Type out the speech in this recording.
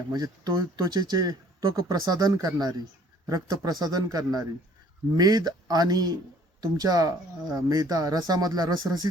म्हणजे त्वचेचे त्वक प्रसाधन करणारी, रक्तप्रसाधन करणारी, मेद आणि तुमच्या मेदा रसामधला रसरशीत.